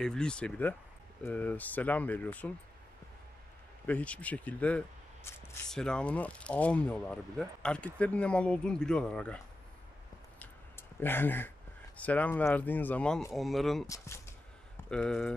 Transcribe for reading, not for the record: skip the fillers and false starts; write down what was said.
Evliyse bile selam veriyorsun ve hiçbir şekilde selamını almıyorlar bile. Erkeklerin ne mal olduğunu biliyorlar aga. Yani selam verdiğin zaman onların